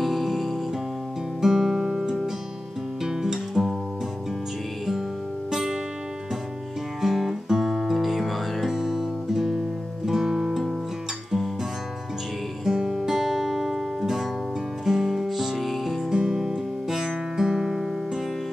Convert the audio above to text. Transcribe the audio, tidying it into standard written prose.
G, A minor, G, C.